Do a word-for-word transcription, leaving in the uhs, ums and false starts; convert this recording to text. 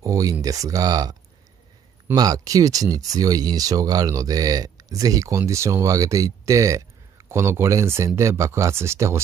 多いんですが、まあ、窮地に強い印象があるので、ぜひコンディションを上げていって、このご連戦で爆発してほしい。